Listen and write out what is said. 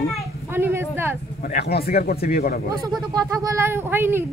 অনিমেষ দাস। মানে এখন অস্বীকার করছে বিয়ে করার পরে? ওর সঙ্গে তো কথা বলা হয়নি।